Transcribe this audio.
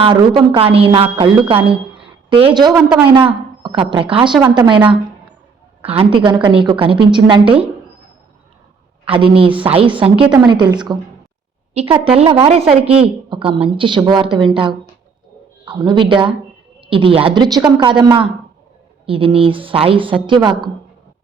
రూపం కానీ, నా కళ్ళు కానీ తేజోవంతమైన ఒక ప్రకాశవంతమైన కాంతి గనుక నీకు కనిపించిందంటే అది నీ సాయి సంకేతమని తెలుసుకో. ఇక తెల్లవారేసరికి ఒక మంచి శుభవార్త వింటావు. అవును బిడ్డ, ఇది యాదృచ్ఛికం కాదమ్మా, ఇది నీ సాయి సత్యవాక్కు.